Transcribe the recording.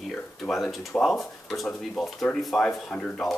Year. Divide that into 12, works out to be about $3,500.